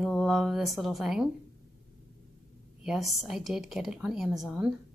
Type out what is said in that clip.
Love this little thing. Yes, I did get it on Amazon.